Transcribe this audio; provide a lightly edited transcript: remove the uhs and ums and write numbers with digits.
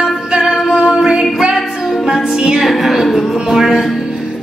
Nothing I won't regret too much in the morning.